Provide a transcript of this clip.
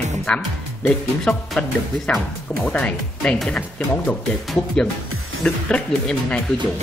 2008 để kiểm soát phanh đường phía sau của mẫu tay này đang trở thành cái món đồ chơi quốc dân được rất nhiều em hiện nay ưa chuộng.